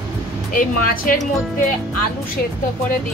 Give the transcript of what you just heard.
এই মাছের মধ্যে আলু সেদ্ধ করে দিয়ে।